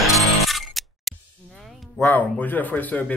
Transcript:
Wow, bonjour les frères et sœurs.